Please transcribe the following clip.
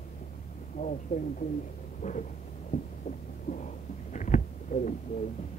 All stand, please. Let us pray.